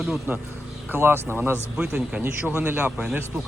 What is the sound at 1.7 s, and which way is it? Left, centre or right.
Speech, centre.